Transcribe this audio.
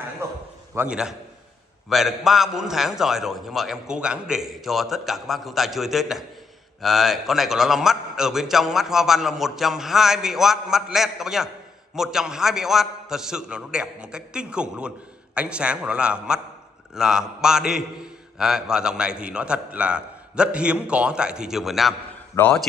Tháng rồi. Các bác nhìn đây, về được 3-4 tháng rồi rồi, nhưng mà em cố gắng để cho tất cả các bác chúng ta chơi Tết này. Đấy, con này của nó là mắt ở bên trong, mắt hoa văn là 120W, mắt LED các bác nhá. 120W, thật sự là nó đẹp một cách kinh khủng luôn. Ánh sáng của nó là mắt là 3D. Đấy, và dòng này thì nó thật là rất hiếm có tại thị trường Việt Nam. Đó.